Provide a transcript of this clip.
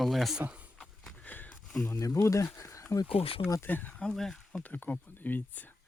Колеса воно не буде викошувати, але отако подивіться.